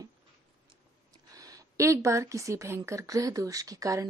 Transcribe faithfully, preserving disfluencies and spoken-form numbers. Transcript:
एक बार किसी भयंकर ग्रह दोष के कारण।